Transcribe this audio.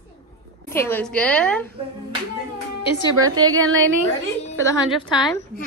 Cake looks good. It's your birthday again, Lainey? Ready? For the 100th time?